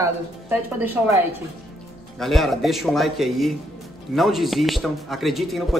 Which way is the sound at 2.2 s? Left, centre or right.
Centre.